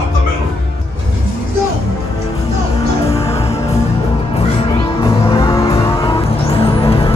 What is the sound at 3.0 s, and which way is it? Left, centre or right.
Music, left.